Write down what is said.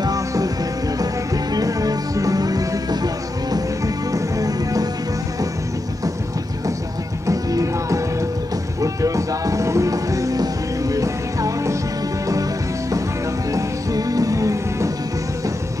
Lost within your ignorance, or is it just indifference? What goes on behind? What goes on within me without you? There's nothing to use.